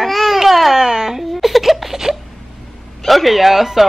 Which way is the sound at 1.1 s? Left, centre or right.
Centre.